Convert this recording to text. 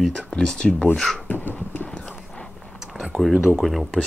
Вид блестит больше. Такой видок у него.